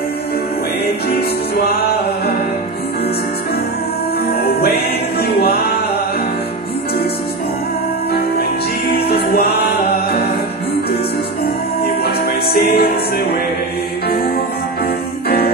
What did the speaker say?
When Jesus washed, oh, when He washed, when Jesus washed, He washed my sins away.